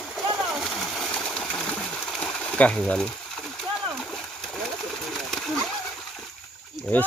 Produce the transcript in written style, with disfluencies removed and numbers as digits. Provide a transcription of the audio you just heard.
Akeh pisan. Wis.